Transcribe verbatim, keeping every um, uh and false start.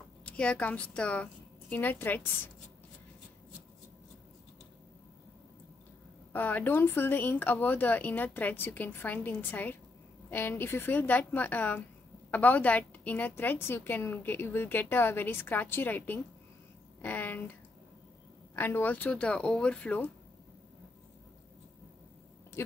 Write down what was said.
Here comes the inner threads. Uh, don't fill the ink above the inner threads you can find inside, and if you fill that uh, above that inner threads, you can get, you will get a very scratchy writing, and, and also the overflow. You